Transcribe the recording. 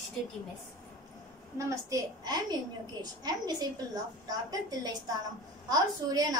Stuti Miss. Namaste, I am N. Yogesh. I am disciple of Dr. Thillaisthanam R. Surya.